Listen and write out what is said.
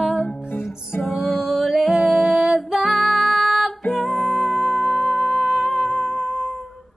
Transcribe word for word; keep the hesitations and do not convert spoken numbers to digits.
Soledad.